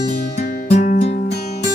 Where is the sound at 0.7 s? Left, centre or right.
Left.